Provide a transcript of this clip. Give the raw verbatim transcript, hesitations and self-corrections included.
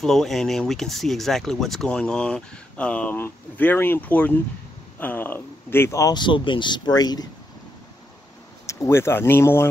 Flow, and then we can see exactly what's going on. Um, very important. Uh, they've also been sprayed with uh, neem oil.